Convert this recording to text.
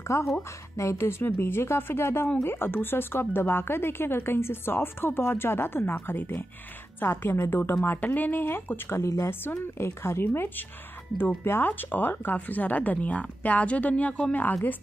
हो, नहीं तो इसमें बीजे काफ़ी ज़्यादा होंगे। और दूसरा, इसको आप दबा कर देखें, अगर कहीं से सॉफ्ट हो बहुत ज़्यादा तो ना ख़रीदें। साथ ही हमने 2 टमाटर लेने हैं, कुछ कली लहसुन, एक हरी मिर्च, 2 प्याज और काफ़ी सारा धनिया। प्याज और धनिया को हमें आगे।